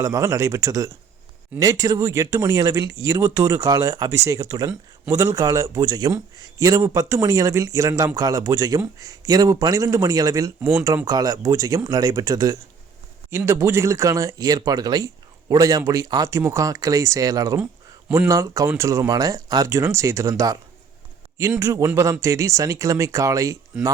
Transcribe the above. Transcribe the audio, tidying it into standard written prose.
நடைபெற்றது. நேற்றிரவு 8 மணியளவில் 21 கால அபிஷேகத்துடன் முதல் கால பூஜையும், இரவு 10 மணியளவில் இரண்டாம் கால பூஜையும், இரவு 12 மணியளவில் மூன்றாம் கால பூஜையும் நடைபெற்றது. இந்த பூஜைகளுக்கான ஏற்பாடுகளை உடையாம்புலி அதிமுக கிளை செயலாளரும் முன்னாள் கவுன்சிலருமான அர்ஜுனன் செய்திருந்தார். இன்று 9ஆம் தேதி சனிக்கிழமை காலை.